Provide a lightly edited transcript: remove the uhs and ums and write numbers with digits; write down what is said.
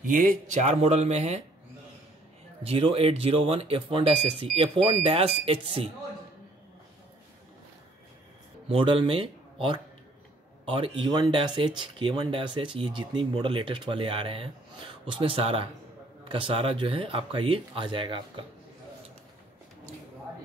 ये चार मॉडल में है, 0801 F1-HC, F1-HC model में और E1-H, K1-H, ये जितनी मॉडल लेटेस्ट वाले आ रहे हैं उसमें सारा का सारा जो है आपका ये आ जाएगा आपका।